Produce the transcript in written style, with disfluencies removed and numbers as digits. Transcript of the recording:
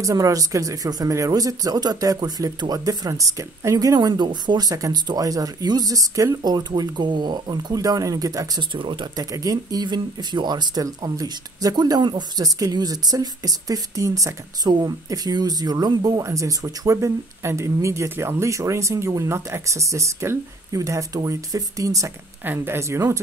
The Mirage skills, if you're familiar with it, the auto attack will flip to a different skill, and you get a window of 4 seconds to either use this skill or it will go on cooldown and you get access to your auto attack again, even if you are still unleashed. The cooldown of the skill use itself is 15 seconds, so if you use your longbow and then switch weapon and immediately unleash or anything, you will not access this skill. You would have to wait 15 seconds. And as you notice,